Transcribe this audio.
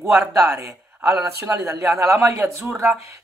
Guardare alla nazionale italiana, la maglia azzurra.